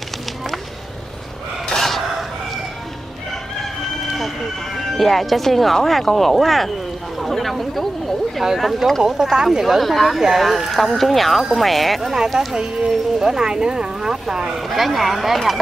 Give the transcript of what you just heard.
Dạ, cho Xi ngủ ha, còn ngủ ha. Hôm nào công chúa cũng ngủ. Ừ, công chúa ngủ tới 8 giờ rưỡi mới thức dậy. Công chúa nhỏ của mẹ. Bữa nay tới thi, bữa nay nữa là hết rồi. Cả nhà em.